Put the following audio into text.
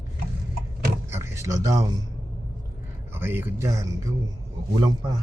Okay, slow down. Okay, ikot dyan. Go. O, kulang pa.